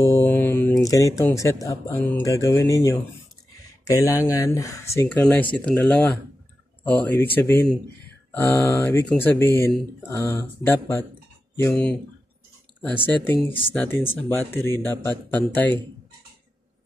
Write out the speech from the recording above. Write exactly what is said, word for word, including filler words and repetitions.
Kung ganitong setup ang gagawin ninyo, kailangan synchronize itong dalawa. O ibig sabihin, uh, ibig kong sabihin, uh, dapat yung uh, settings natin sa battery dapat pantay.